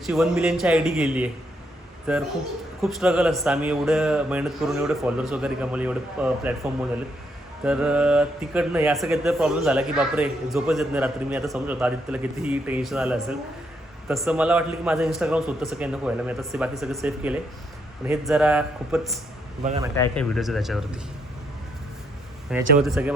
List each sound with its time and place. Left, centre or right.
0.0 s speech: centre
7.6 s speech: centre
19.6 s speech: centre
20.0 s speech: centre
22.4 s speech: centre